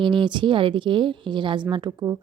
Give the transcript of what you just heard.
নিয়েছি। আর এদিকে এই যে রাজমাটুকু।